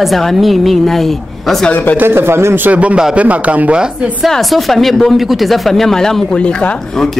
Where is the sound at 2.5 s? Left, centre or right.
Right.